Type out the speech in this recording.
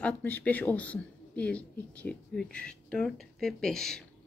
65 olsun. 1, 2, 3, 4 ve 5.